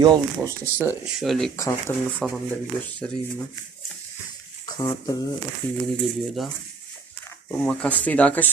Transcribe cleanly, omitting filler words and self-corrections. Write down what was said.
Yol postası. Şöyle kanatlarını falan da bir göstereyim ben. Kanatları bakın yeni geliyor da. Bu makaslıydı arkadaşlar.